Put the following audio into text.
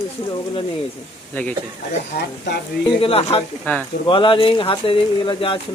ছিল, ওগুলো নিয়ে গেছে। লেগেছে। এগুলো হাত, গলা রিং, হাতে রিং, এগুলো যা ছিল।